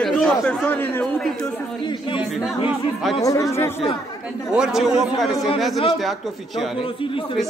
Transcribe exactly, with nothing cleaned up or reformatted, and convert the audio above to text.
Două persoane neutrice o să scrie și Haideți să vă spun. Orice om care semnează niște acte oficiale trebuie.